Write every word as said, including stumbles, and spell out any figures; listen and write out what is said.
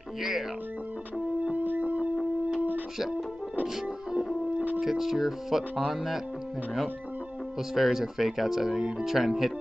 Yeah. Shit. Get your foot on that. There we go. Those fairies are fake outs. I think you can try and hit